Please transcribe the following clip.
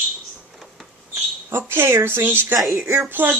Okay, Earthlings, you got your earplug.